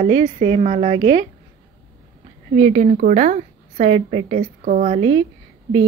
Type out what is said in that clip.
Same అలాగే వీటిని కూడా సైడ్ పెట్టేసుకోవాలి.